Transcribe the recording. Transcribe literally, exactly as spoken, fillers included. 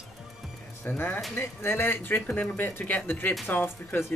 Yes, and uh, let, let it drip a little bit to get the drips off because.